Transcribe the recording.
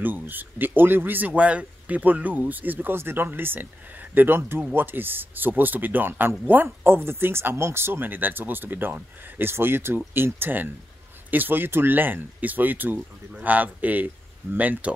Lose. The only reason why people lose is because they don't listen. They don't do what is supposed to be done. And one of the things among so many that's supposed to be done is for you to intend, is for you to learn, is for you to have a mentor.